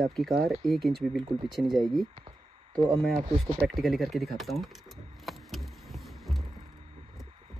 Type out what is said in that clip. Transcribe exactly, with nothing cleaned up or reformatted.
आपकी कार एक इंच भी बिल्कुल पीछे नहीं जाएगी। तो अब मैं आपको इसको प्रैक्टिकली करके दिखाता हूँ।